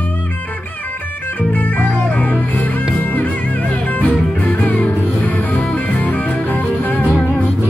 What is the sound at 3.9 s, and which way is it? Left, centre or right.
Music, left.